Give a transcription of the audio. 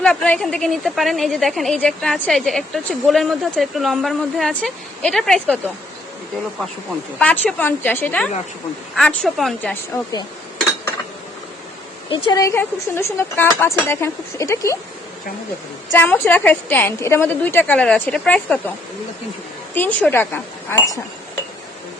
আপনারা এখান থেকে নিতে পারেন। এই যে দেখেন, এই যে একটা আছে, এই যে একটা হচ্ছে গোলের মধ্যে আছে, একটু লম্বার মধ্যে আছে। এটার প্রাইস কত? এটা হলো 550। 550। এটা হলো 850। 850, ওকে। এছাড়া এখানে খুব সুন্দর সুন্দর কাপ আছে দেখেন খুব। এটা কি? চামচ আছে। চামচ রাখার স্ট্যান্ড। এটার মধ্যে দুইটা কালার আছে। এটা প্রাইস কত? এগুলো 300। 300 টাকা। আচ্ছা।